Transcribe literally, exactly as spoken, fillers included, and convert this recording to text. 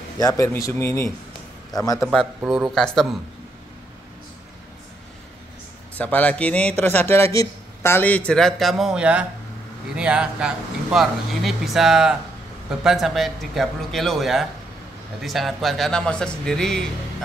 Ya, Permisumi ini sama tempat peluru custom. Siapa lagi ini? Terus ada lagi tali jerat kamu ya. Ini ya, Kak, impor. Ini bisa beban sampai tiga puluh kilo ya. Jadi sangat kuat karena monster sendiri.